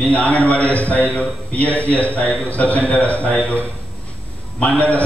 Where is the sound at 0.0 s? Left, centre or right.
Left.